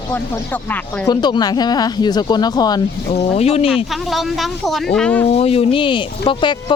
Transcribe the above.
ฝนตกหนักเลย ฝนตกหนักใช่ไหมคะ อยู่สกลนคร โอ้อยู่นี่ ทั้งลมทั้งฝน โอ้อยู่นี่ปอกแป๊กปอก